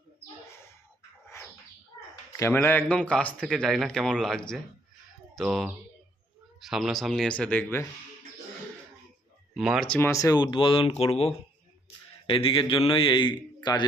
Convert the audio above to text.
Camera একদম কাছ থেকে যাই না কেমন লাগছে, তো সামনাসামনি এসে দেখবে। মার্চ মাসে উদ্বোধন করব, এদিকের জন্যই এই কাজের।